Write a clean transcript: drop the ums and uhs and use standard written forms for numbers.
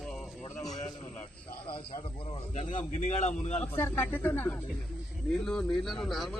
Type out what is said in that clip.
జనగాం గిన్నిగాడ మునగాలి. ఒకసారి కట్టెతో. నీళ్లను నార్మల్.